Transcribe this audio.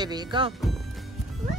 Baby, go.